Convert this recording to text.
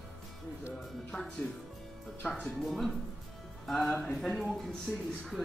Here's an attractive woman. If anyone can see this clearly.